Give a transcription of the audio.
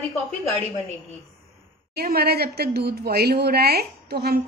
हमारी कॉफ़ी गाढ़ी बनेगी। ये हमारा जब तक दूध बॉईल हो रहा है तो हम